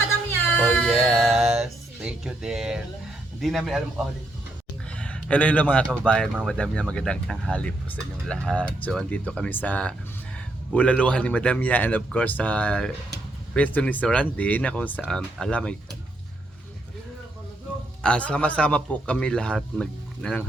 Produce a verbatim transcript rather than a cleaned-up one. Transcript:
Oh yes. Thank you din. Hindi namin alam oh, hello, hello mga kababayan, mga madam niya, magandang tanghali po sa inyong lahat. So, andito kami sa Bulaluhan ni Madam Ya and of course sa pwesto ni Sir Randy na kung saan, alam ay ah, sama-sama po kami lahat nag nanang.